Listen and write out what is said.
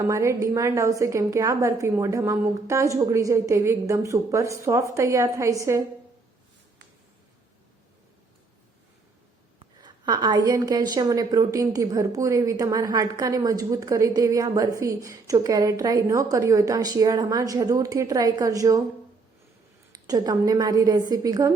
તમારે ડિમાન્ડ આવશે, કેમ કે આ બરફી મોઢામાં મૂકતા જ ઓગળી જાય તેવી એકદમ સુપર સોફ્ટ તૈયાર થાય છે. આ આયર્ન, કેલ્શિયમ અને પ્રોટીનથી ભરપૂર એવી તમારા હાડકાને મજબૂત કરે તેવી આ બરફી જો ક્યારે ટ્રાય ન કરી હોય તો આ શિયાળામાં જરૂરથી ટ્રાય કરજો. જો તમને મારી રેસીપી ગમી